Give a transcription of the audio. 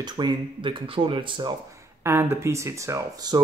Between the controller itself and the PC itself. So